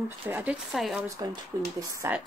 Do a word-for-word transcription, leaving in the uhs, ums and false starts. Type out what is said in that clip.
Number three, I did say I was going to win this set.